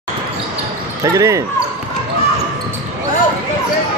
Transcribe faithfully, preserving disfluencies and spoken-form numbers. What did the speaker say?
Take it in.